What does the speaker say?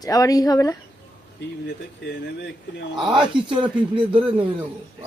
আবার ই হবে না। পিঁপড়েতে খেয়ে নেবে এক্ষুনি। আর কিচ্ছু না, পিঁপড়ে ধরে নেমে নেবো।